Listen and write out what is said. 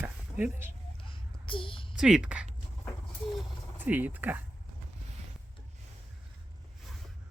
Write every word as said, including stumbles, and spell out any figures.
Видиш? Цвітка. Цвітка.